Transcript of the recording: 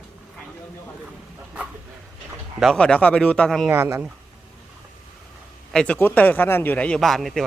เดี๋ยวค่อยไปดูตอนทำงานอันนี้ ไอ้สกูตเตอร์คันนั้นอยู่ไหนอยู่บ้านนี่ติ